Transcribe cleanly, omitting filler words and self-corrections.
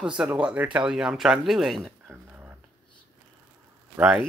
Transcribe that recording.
Opposite of what they're telling you I'm trying to do, ain't it? Right?